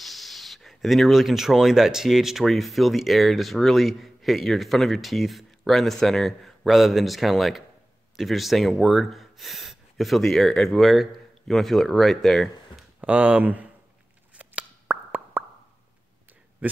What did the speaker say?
And then you're really controlling that TH to where you feel the air just really hit your front of your teeth right in the center, rather than just kind of like, if you're just saying a word, you'll feel the air everywhere. You want to feel it right there. This